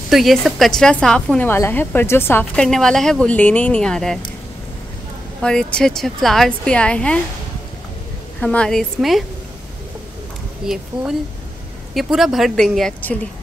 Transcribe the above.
तो ये सब कचरा साफ़ होने वाला है, पर जो साफ़ करने वाला है वो लेने ही नहीं आ रहा है। और अच्छे अच्छे फ्लावर्स भी आए हैं हमारे इसमें। ये फूल ये पूरा भर देंगे एक्चुअली।